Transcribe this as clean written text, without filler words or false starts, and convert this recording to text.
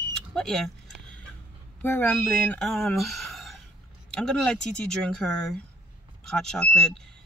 But yeah, we're rambling. I'm gonna let Titi drink her hot chocolate.